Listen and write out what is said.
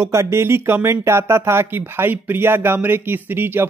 का daily comment आता था कि भाई प्रिया गामरे की सीरीज अब।